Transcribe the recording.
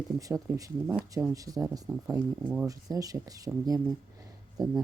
Tym środkiem się nie martwcie, on się zaraz nam fajnie ułoży też, jak ściągniemy ten nasz.